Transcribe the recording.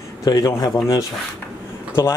that I don't have on this one. The